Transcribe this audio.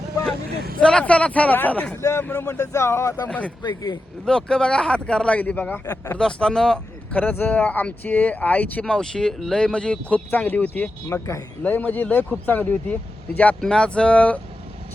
चला चला चला चला. दिसलं म्हणून म्हणलं जावं आता मस्त पैकी. लोक बघा हात करायला लागली बघा. तर दोस्तांनो, खरंच आमची आईची मावशी लय म्हणजे खूप चांगली होती. मग काय. लय म्हणजे लय खूप चांगली होती. तिच्या आत्म्याचं.